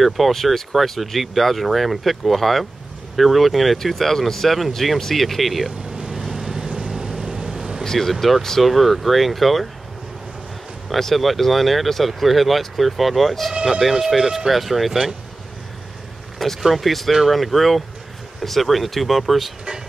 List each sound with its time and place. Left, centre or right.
0.0 s speech: centre
5.9 s vehicle: centre
7.8 s speech: centre
10.9 s speech: centre
13.7 s speech: centre
16.6 s speech: centre